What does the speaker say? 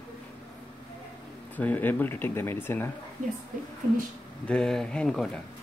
So you're able to take the medicine, huh? Yes, finish. The hand got ah?